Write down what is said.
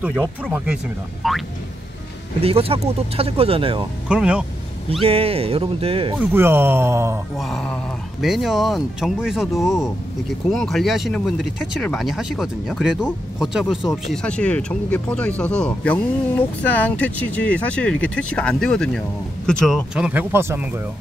또 옆으로 박혀 있습니다. 근데 이거 찾고 또 찾을 거잖아요. 그럼요. 이게 여러분들, 어이구야. 와, 매년 정부에서도 이렇게 공원 관리하시는 분들이 퇴치를 많이 하시거든요. 그래도 걷잡을 수 없이 사실 전국에 퍼져 있어서 명목상 퇴치지 사실 이게 퇴치가 안 되거든요. 그쵸. 저는 배고파서 잡는 거예요.